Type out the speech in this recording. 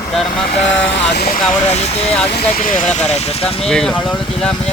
तर मग अजून एक आवड झाली की अजून काहीतरी वेगळं करायचं. तर मी वेगळं. हळूहळू तिला म्हणजे.